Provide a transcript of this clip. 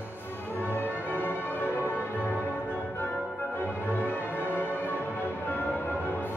(no speech)